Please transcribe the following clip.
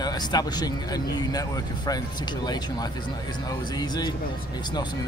Establishing a new network of friends, particularly later in life, isn't always easy. It's not something.